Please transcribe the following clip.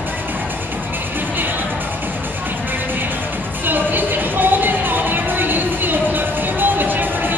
You're going to come down and bring it down. So you can hold it however you feel comfortable, whichever hand.